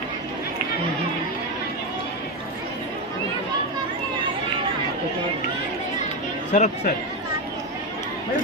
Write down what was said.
Sir ఒకసారి.